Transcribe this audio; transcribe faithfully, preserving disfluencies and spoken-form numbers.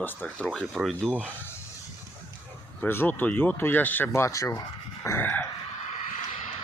Ось так трохи пройду. Peugeot Toyota я ще бачив.